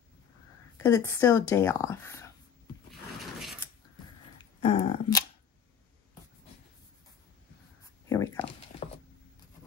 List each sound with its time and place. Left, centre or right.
0.7 s speech: centre
4.4 s dog: centre
8.1 s a sound: centre